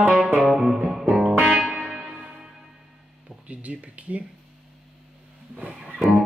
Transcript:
Um pouco de dip aqui.